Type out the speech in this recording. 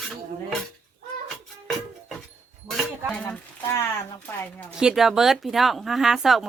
นี่เลย บ่มีก็ใส่น้ำตาลลงไปพี่น้อง คิดว่าเบิดพี่น้อง เฮาหาซอก